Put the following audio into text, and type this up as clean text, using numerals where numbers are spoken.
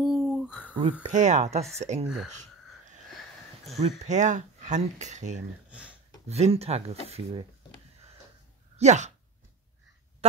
Repair, das ist Englisch. Repair Handcreme. Wintergefühl. Ja.